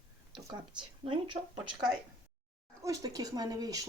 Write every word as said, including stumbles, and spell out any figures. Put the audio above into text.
То капці. Ну нічого, почекай. Ось таких в мене вийшло.